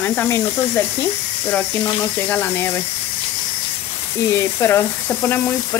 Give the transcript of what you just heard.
40 minutos de aquí, pero aquí no nos llega la nieve. Pero se pone muy frío.